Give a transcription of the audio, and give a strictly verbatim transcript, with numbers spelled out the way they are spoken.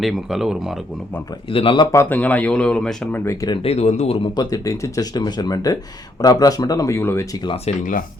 ரெண்டே முக்கால் ஒரு மார்க் ஒன்று பண்ணுறேன். இது நல்லா பார்த்துங்க, நான் எவ்வளோ எவ்வளோ மெஷர்மெண்ட் வைக்கிறேன்ட்டு. இது வந்து ஒரு முப்பத்தெட்டு inch chest measurement. ஒரு அப்ராக்சிமேட்டாக நம்ம இவ்வளோ வச்சுக்கலாம், சரிங்களா?